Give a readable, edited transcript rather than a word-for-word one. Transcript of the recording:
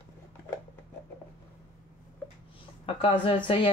Оказывается, я